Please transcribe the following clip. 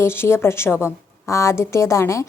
ദേശീയ പ്രക്ഷോഭം ആദ്യത്തേതാണ്.